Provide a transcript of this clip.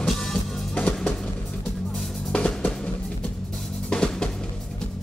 (no speech)